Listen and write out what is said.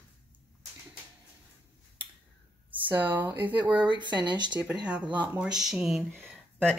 So if it were refinished, it would have a lot more sheen, but